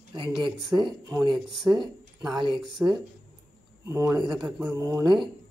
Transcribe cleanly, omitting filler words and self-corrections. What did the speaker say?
2 x, 3 x, 4 x, 3, இதை பெருக்கும்போது 3.